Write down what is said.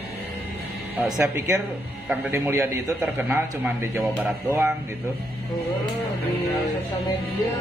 Saya pikir Kang Dedi Mulyadi itu terkenal cuman di Jawa Barat doang gitu. Oh, di sosial media.